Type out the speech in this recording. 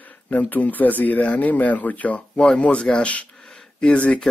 Nem tudunk vezérelni, mert hogyha valami mozgás érzékel.